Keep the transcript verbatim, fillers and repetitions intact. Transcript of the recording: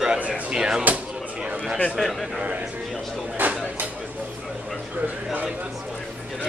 T M, little T M next to it. All right.